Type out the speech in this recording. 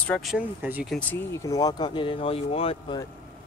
Construction, as you can see, you can walk on it and all you want, but